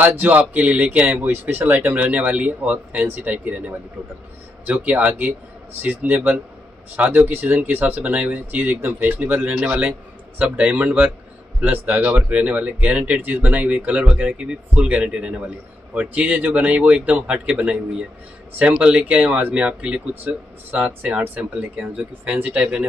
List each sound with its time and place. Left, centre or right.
0.0 s speech: right